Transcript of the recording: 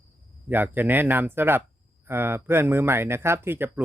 อยากจะแนะนำสำหรับ เพื่อนมือใหม่นะครับที่จะปลูก